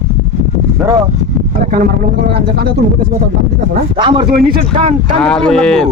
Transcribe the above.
ধরো। আরে কান মারবো, আমি টান তুমি করতেছি, টান দিতেছ না। আমার তো নিচে টান টান। আরে।